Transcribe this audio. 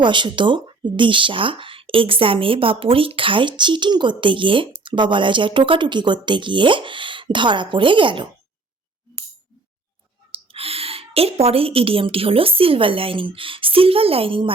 বশত দিশা এক্সামে বা পরীক্ষায় চিটিং করতে গিয়ে বা বলা যায় টোকাটুকি করতে গিয়ে ধরা পড়ে গেল। এরপরের ইডিয়মটি হলো silver lining. Silver lining.